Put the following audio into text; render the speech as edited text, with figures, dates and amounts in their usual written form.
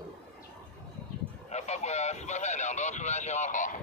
八拐4832到车站信号好。